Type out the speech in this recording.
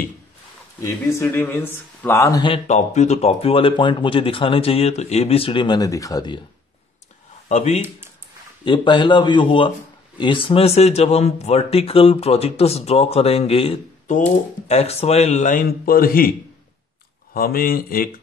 ABCD means plan है top view, तो top view वाले पॉइंट मुझे दिखाने चाहिए, तो ABCD मैंने दिखा दिया। अभी ये पहला व्यू हुआ, इसमें से जब हम vertical projectors draw करेंगे तो XY line पर ही हमें एक